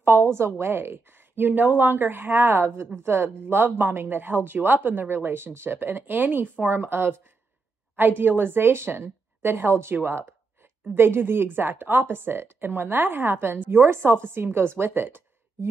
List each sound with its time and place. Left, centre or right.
0.0 s a woman's voice: right
1.5 s speech: right
6.7 s speech: right
8.2 s speech: right